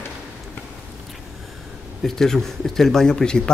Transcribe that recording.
Este es el baño principal.